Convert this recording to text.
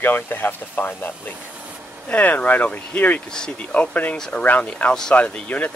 Going to have to find that leak. And right over here you can see the openings around the outside of the unit.